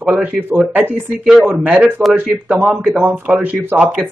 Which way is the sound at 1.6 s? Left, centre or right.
Right.